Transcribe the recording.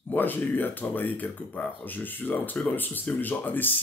Moi, j'ai eu à travailler quelque part. Je suis entré dans une société où les gens avaient